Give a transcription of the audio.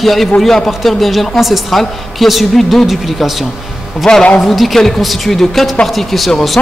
Qui a évolué à partir d'un gène ancestral qui a subi deux duplications. Voilà, on vous dit qu'elle est constituée de quatre parties qui se ressemblent.